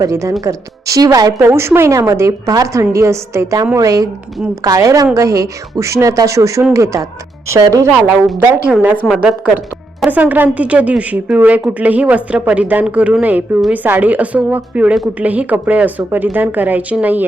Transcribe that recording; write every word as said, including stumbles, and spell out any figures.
परिधान करतो. शिवाय पौष महिन्यामध्ये फार थंडी असते, त्यामुळे काळे रंग हे उष्णता शोषून घेतात, शरीराला उबदार ठेवण्यास मदत करतो. मकर संक्रांतीच्या दिवशी पिवळे कुठलेही वस्त्र परिधान करू नये. पिवळी साडी असो वा पिवळे कुठलेही कपडे असो, परिधान करायचे नाही.